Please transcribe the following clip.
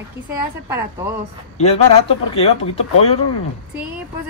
Aquí se hace para todos. Y es barato porque lleva poquito pollo, ¿no? Sí, pues.